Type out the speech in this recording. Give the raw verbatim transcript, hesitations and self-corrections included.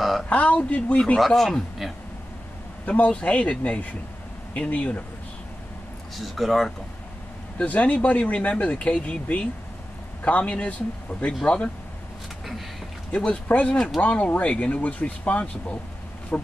How did we Corruption. become Yeah. the most hated nation in the universe? This is a good article. Does anybody remember the K G B, communism, or Big Brother? It was President Ronald Reagan who was responsible for